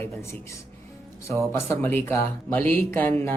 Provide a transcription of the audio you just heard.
and 6. So, Pastor, mali ka. Mali ka.